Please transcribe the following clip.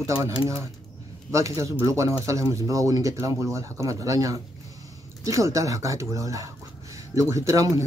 Ta vanhwanyana va tlhela swibulukwana va sala hi muzimba va voningetela mbulu wa laha ka mabyalanyana. Titlhelo ta laha kaya ti vulavulaka loko hi tirha munhu.